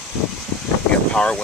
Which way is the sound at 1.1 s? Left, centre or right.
Centre.